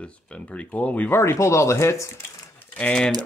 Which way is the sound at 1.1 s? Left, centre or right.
Left.